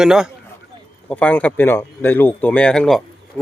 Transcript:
เนาะ พอฟังครับพี่น้อง ได้ลูกตัวแม่ทั้งนอก